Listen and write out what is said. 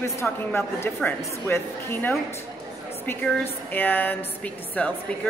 Was talking about the difference with keynote speakers and speak to sell speakers.